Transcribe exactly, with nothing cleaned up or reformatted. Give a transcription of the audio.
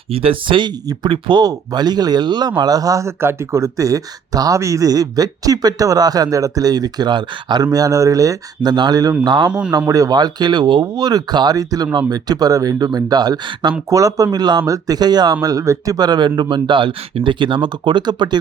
இதை செய், இப்படி போ, வழிகளை எல்லாம் அழகாக காட்டி கொடுத்து தாவீது வெற்றி பெற்றவராக அந்த இடத்திலே இருக்கிறார். அருமையானவர்களே, இந்த நாளிலும் நாமும் நம்முடைய வாழ்க்கையிலே ஒவ்வொரு காரியத்திலும் நாம் வெற்றி பெற வேண்டும் என்றால், நம் குழப்பம் இல்லாமல் திகையாமல் வெற்றி பெற வேண்டும் என்றால், இன்றைக்கு நமக்கு கொடுக்கப்பட்டிருக்கிற